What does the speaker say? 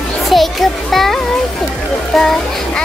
Say goodbye, say goodbye.